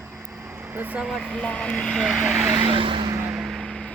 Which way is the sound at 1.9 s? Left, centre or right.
Centre.